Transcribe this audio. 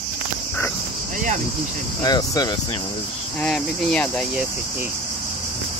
A ja bih više. A evo sebe snimam, vidiš. E, vidim ja da jesi ti.